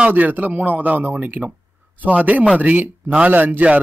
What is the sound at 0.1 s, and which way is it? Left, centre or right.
Speech, right.